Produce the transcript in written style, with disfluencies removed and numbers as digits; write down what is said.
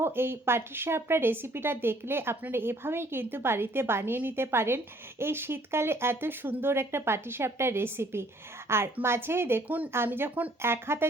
এই পাটিসাপটা রেসিপিটা দেখলে আপনারা এভাবেই কিন্তু বাড়িতে বানিয়ে নিতে পারেন এই শীতকালে এত সুন্দর একটা পাটিসাপটার রেসিপি। আর মাঝে দেখুন, আমি যখন এক হাতে